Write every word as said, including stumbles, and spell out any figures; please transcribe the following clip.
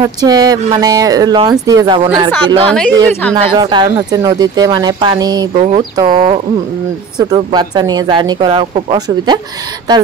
হচ্ছে মানে লঞ্চ দিয়ে যাব না আর কি। লঞ্চ দিয়ে না যাওয়ার কারণ হচ্ছে নদীতে মানে পানি বহুত, তো ছোট বাচ্চা নিয়ে জার্নি করা খুব অসুবিধা। তার।